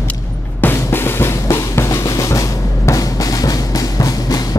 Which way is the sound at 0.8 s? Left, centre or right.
Left.